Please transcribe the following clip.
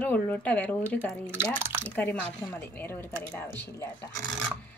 ഉള്ളൂ കേട്ടോ, വേറെ ഒരു കറിയില്ല. ഈ കറി മാത്രം മതി, വേറെ ഒരു കറിയുടെ ആവശ്യമില്ല കേട്ടോ.